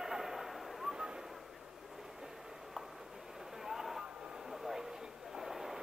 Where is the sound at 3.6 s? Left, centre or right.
Centre.